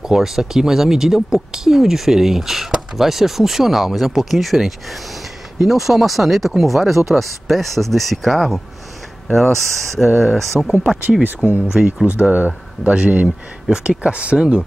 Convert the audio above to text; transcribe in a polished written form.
Corsa aqui, mas a medida é um pouquinho diferente. Vai ser funcional, mas é um pouquinho diferente. E não só a maçaneta, como várias outras peças desse carro, elas são compatíveis com veículos da GM. Eu fiquei caçando.